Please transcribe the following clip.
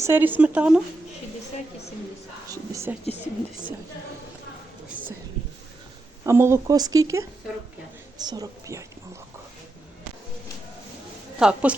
Сир і сметана? 60 і 70. 60 і 70. Сир. А молоко скільки? 45. 45 молоко. Так, по